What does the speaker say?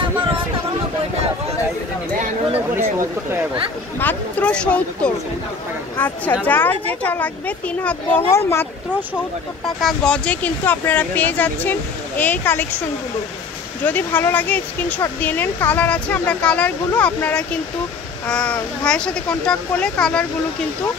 Only 70 টাকা গজ। মাত্র 70। আচ্ছা, যার যেটা লাগবে 3 হাত বহর মাত্র 70 টাকা গজে কিন্তু আপনারা পেয়ে যাচ্ছেন এই কালেকশনগুলো। যদি ভালো লাগে স্ক্রিনশট দিয়ে নেন। কালার আছে, আমরা কালারগুলো আপনারা কিন্তু ভাইয়ের সাথে কন্ট্যাক্ট করলে কালারগুলো কিন্তু।